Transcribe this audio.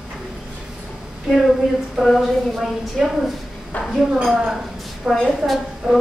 Первый будет продолжение моей темы юного поэта.